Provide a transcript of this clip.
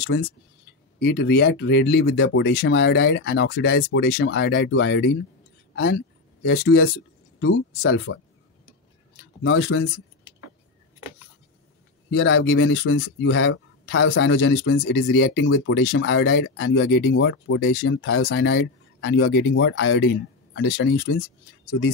Students, it react readily with the potassium iodide and oxidize potassium iodide to iodine and H2S to sulfur. Now students, here I have given students, you have thiocyanogen students, it is reacting with potassium iodide and you are getting what? Potassium thiocyanide, and you are getting what? Iodine. Understanding students? So this